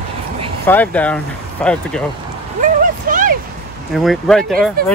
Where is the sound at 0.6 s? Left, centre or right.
Centre.